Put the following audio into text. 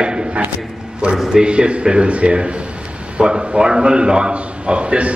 Like to thank him for his gracious presence here for the formal launch of this